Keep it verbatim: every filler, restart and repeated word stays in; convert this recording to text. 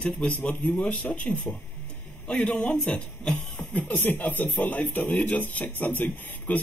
With what you were searching for. Oh, you don't want that. Because you have that for a lifetime. You just check something because.